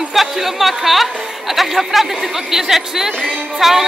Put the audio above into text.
2 kilo maka, a tak naprawdę tylko dwie rzeczy. Całą